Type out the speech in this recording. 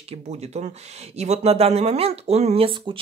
Будет. И вот на данный момент он не скучает.